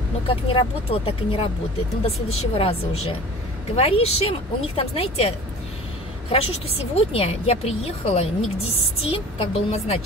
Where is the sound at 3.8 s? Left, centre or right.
Left.